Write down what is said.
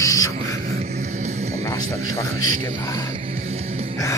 Und hast eine schwache Stimme.